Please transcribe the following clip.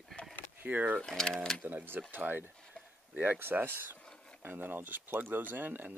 Here, and then I've zip tied the excess, and then I'll just plug those in and